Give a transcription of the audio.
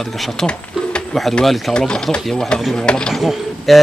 Gashato waxaad waalidka ula baxdo iyo waxaad adigu ula baxdo.